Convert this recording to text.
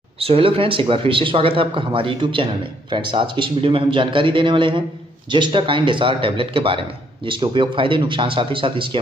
So hello friends, एक बार फिर से स्वागत है आपका हमारे यूट्यूब चैनल में। फ्रेंड्स, आज की इस वीडियो में हम जानकारी देने वाले हैं जस्टाकाइंड SR tablet के बारे में, जिसके उपयोग, फायदे, नुकसान, साथ ही साथ इसके।